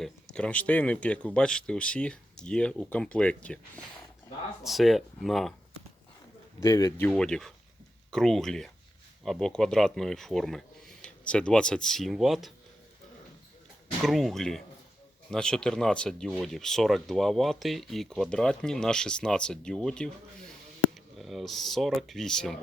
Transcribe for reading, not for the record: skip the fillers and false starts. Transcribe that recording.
Кронштейни, як ви бачите, усі є у комплекті. Це на 9 діодів круглі або квадратної форми. Це 27 Вт. Круглі на 14 діодів 42 Вт і квадратні на 16 діодів 48.